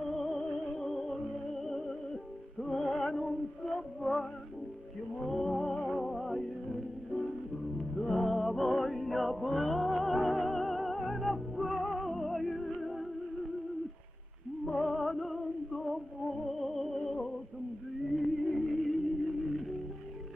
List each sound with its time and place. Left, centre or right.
0.1 s music: centre
14.7 s music: centre